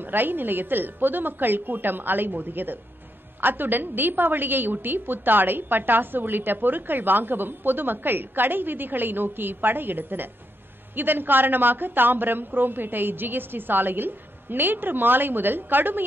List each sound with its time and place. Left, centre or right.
0.0 s a woman's voice: right